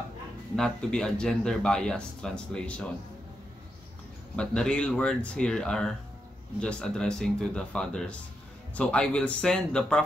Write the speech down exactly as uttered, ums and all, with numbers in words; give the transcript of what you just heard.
Not to be a gender biased translation. But the real words here are just addressing to the fathers. So I will send the prophet.